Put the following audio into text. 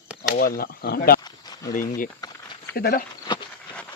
ಅವಲ್ಲ ನೋಡಿ ಹಿಂಗೆ.